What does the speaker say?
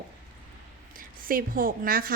16 นะคะ